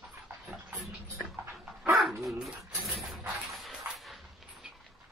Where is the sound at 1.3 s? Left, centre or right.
Right.